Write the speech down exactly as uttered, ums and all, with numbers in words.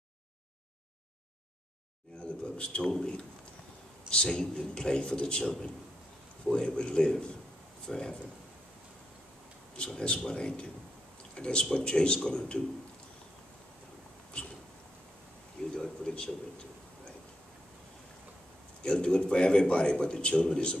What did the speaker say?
The other books told me, sing and play for the children, for it will live forever. So that's what I do. And that's what Jay's gonna do. So you do it for the children too, right? He'll do it for everybody, but the children is the